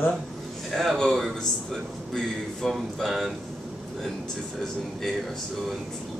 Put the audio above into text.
Yeah, well, it was like we formed the band in 2008 or so, and